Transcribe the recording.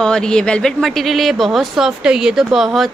और ये velvet material है, बहुत सॉफ्ट है, ये तो बहुत।